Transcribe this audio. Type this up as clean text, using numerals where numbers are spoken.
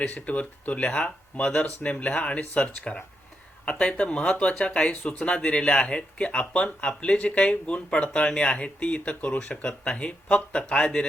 रिसिप्टवरती तो लिहा, mother's name लिहा आणि सर्च करा. आता इथं महत्त्वाच्या काही सूचना दिलेल्या आहेत की आपण आपले जे काही गुण पडताळणी आहे ती इथं करू शकत नाही. फक्त काय दिले?